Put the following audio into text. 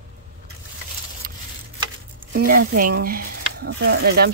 Nothing. I'll throw it in the dumpster.